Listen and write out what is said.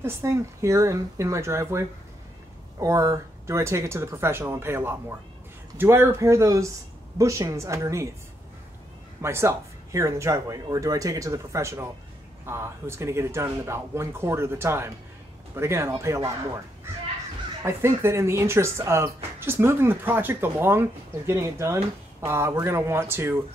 This thing here in my driveway, or do I take it to the professional and pay a lot more? Do I repair those bushings underneath myself here in the driveway, or do I take it to the professional who's going to get it done in about 1/4 of the time? But again, I'll pay a lot more. I think that in the interests of just moving the project along and getting it done, we're going to want to